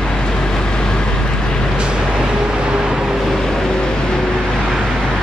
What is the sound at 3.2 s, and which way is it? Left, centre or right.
Vehicle, centre.